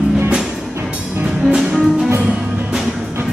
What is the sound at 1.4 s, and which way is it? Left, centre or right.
Music, centre.